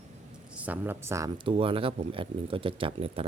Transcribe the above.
สำหรับ 3 ตัวนะครับผมแอดมินก็จะจับในตาราง